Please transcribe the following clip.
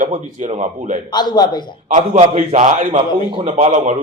လက်ဖွဲ့ပစ္စည်းကတော့ငါပို့လိုက်မယ် အာသုဘပိတ်စာ အာသုဘဖိတ်စာအဲ့ဒီမှာဘုန်းကြီး9ပါးလောက်ငါတို့။